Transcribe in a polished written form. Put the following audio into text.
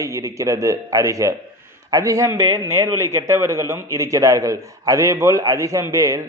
இருக்கிறது அறிக. அதிகம் பேர் நேர்வழி கெட்டவர்களும் இருக்கிறார்கள். அதேபோல் அதிகம் பேர்.